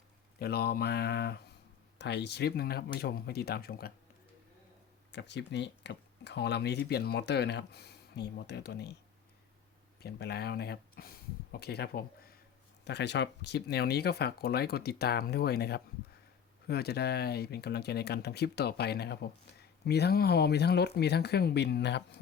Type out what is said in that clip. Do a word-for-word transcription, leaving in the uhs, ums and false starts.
เดี๋ยวรอมาถ่ายอีกคลิปหนึ่งนะครับไว้ชมไว้ติดตามชมกัน กับคลิปนี้กับฮอลำนี้ที่เปลี่ยนมอเตอร์นะครับ นี่มอเตอร์ตัวนี้ เปลี่ยนไปแล้วนะครับ โอเคครับผม ถ้าใครชอบคลิปแนวนี้ก็ฝากกดไลค์กดติดตามด้วยนะครับ เพื่อจะได้เป็นกำลังใจในการทำคลิปต่อไปนะครับผม มีทั้งฮอมีทั้งรถ มีทั้งเครื่องบินนะครับ